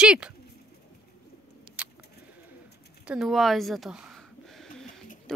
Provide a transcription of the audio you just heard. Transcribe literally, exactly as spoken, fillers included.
Cik! Ten łajza to.